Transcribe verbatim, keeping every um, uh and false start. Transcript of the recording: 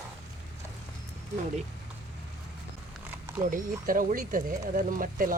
ನೋಡಿ ನೋಡಿ, ಈ ಥರ ಉಳಿತದೆ. ಅದನ್ನು ಮತ್ತೆ.